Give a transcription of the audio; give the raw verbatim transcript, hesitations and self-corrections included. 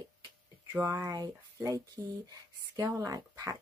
Dry, flaky, scale-like patches.